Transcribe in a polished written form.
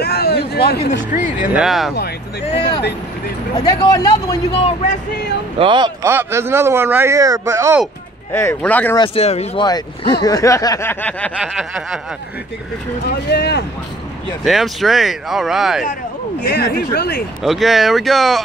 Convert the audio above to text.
He was walking the street in the lines, and they pulled up, they Oh, there go another one. You going to arrest him? Oh, oh, there's another one right here. But oh, hey, we're not going to arrest him. He's white. Can you take a picture with you? Oh yeah. Yes. Damn straight. All right. Oh yeah, he really. Okay, there we go.